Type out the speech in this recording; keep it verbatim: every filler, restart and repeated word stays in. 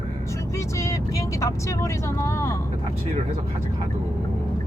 죽이지. 비행기 납치해버리잖아. 납치를 해서 가져가도.